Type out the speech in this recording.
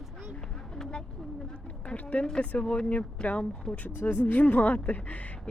Картинки сьогодні прям хочеться знімати.